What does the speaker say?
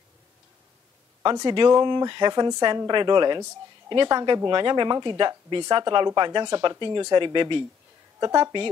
Oncidium Heaven Sand Redolens, ini tangkai bunganya memang tidak bisa terlalu panjang seperti New Series Baby. Tetapi